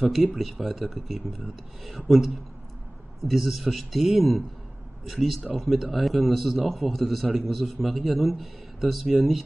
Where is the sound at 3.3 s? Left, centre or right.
Centre.